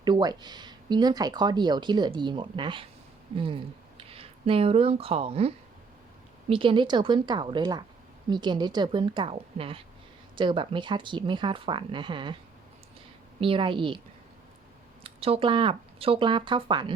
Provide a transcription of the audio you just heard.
ด้วย มีเงื่อนไขข้อเดียวที่เหลือดีหมดนะ ในเรื่องของ มีเกณฑ์ได้เจอเพื่อนเก่าด้วยล่ะ มีเกณฑ์ได้เจอเพื่อนเก่านะ เจอแบบไม่คาดคิดไม่คาดฝันนะคะ มีอะไรอีก โชคลาภ โชคลาภถ้าฝัน